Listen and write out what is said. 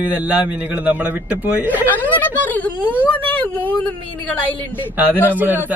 എല്ലാ മീനുകളും നമ്മളെ വിട്ടുപോയി. അങ്ങനെ പറയരുത്. മൂന്നേ മൂന്ന് മീനുകൾ അതിലുണ്ട്. അത് നമ്മളെടുത്ത്.